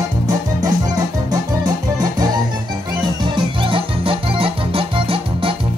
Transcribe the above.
(no speech)